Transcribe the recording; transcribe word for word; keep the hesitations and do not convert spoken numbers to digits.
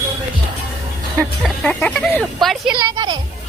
पडशील नाही का रे?